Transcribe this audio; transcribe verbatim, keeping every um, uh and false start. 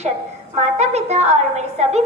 माता पिता और मेरे सभी।